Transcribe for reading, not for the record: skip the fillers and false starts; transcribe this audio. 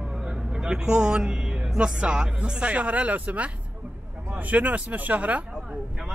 بيكون نص ساعة. نص ساعة. الشهرة لو سمحت، شنو اسم الشهرة؟